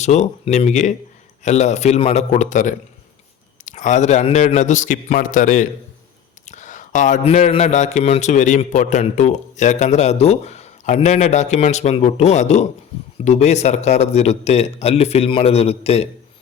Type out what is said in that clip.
ನಿಮಗೆ ಎಲ್ಲ ಫಿಲ್ ಮಾಡೋಕ್ಕೆ ಕೊಡ್ತಾರೆ. ಆದರೆ 12ನೇದು ಸ್ಕಿಪ್ ಮಾಡ್ತಾರೆ. ಆ 12ನೇ documents very important. ಯಾಕಂದರೆ ಅದು 12ನೇ ಡಾಕ್ಯುಮೆಂಟ್ಸ್ ಬಂದ್ಬಿಟ್ಟು ಅದು ದುಬೈ ಸರ್ಕಾರದಿರುತ್ತೆ, ಅಲ್ಲಿ ಫಿಲ್ ಮಾಡೋದಿರುತ್ತೆ.